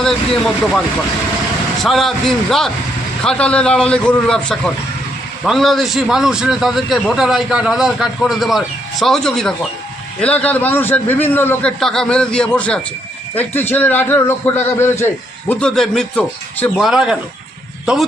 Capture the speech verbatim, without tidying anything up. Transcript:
তাদের দিয়ে মদ্যপান করে, সারা দিন রাত খাটালে আড়ালে গরুর ব্যবসা করে। বাংলাদেশি মানুষ এনে তাদেরকে voter I card, Aadhaar card করে দেওয়ার সহযোগিতা করে। এলাকার মানুষের বিভিন্ন লোকের টাকা মেরে দিয়ে বসে আছে। একটি ছেলের আঠেরো লক্ষ টাকা মেরেছে বুদ্ধদেব মিত্র, সে মারা গেল, তবু।